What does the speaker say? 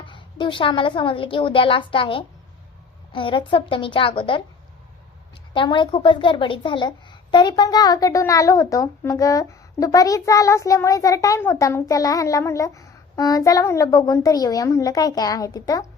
दिवशी आम्हाला समजलं की उद्या लास्ट आहे रथसप्तमीच्या अगोदर, त्यामुळे खूपच गडबडीत झालं. तरी पण गावाकडून आलो होतो, मग दुपारीच आलो असल्यामुळे जरा टाईम होता. मग त्याला ह्यांना म्हणलं चला म्हणलं बघून तर येऊया म्हणलं काय काय आहे तिथं.